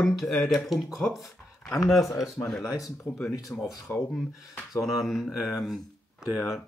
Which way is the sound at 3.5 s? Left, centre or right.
Left.